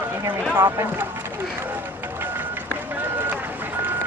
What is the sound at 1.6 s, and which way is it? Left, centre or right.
Run, right.